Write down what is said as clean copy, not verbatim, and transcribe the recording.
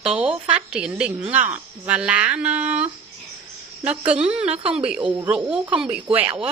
Tố phát triển đỉnh ngọn và lá nó cứng, nó không bị ủ rũ, không bị quẹo.